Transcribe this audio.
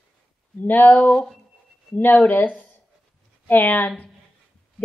No notice, and